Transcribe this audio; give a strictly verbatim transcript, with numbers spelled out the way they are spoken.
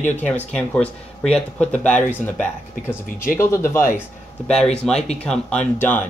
Video cameras, camcorders, where you have to put the batteries in the back, because if you jiggle the device, the batteries might become undone.